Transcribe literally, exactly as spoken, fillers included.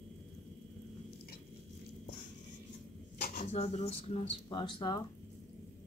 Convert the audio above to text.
غذا درست کنم چی پارسا.